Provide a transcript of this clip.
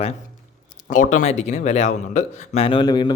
ഓട്ടോമാറ്റിക്കിന് വിലയാവുന്നുണ്ട്. മാനുവലിന് വീണ്ടും.